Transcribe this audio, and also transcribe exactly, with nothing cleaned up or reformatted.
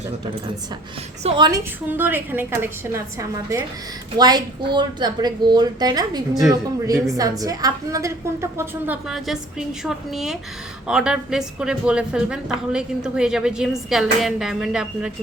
হাজার টাকা, জি। আচ্ছা, সো অনেক সুন্দর এখানে কালেকশন আছে আমাদের, হোয়াইট গোল্ড, তারপরে গোল্ড, তাই না? বিভিন্ন জি, জি, রকম রিংস বিভিন্ন আছে। আপনাদের কোনটা পছন্দ আপনারা জাস্ট স্ক্রিনশট নিয়ে অর্ডার প্লেস করে বলে ফেলবেন, তাহলে কিন্তু হয়ে যাবে। James gallery and ডায়মন্ডে আপনারা।